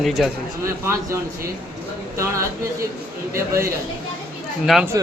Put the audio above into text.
ઈજા થઈ? અમે પાંચ જણ છીએ, ત્રણ આદમી છે, બે બૈરા છે. નામ શું?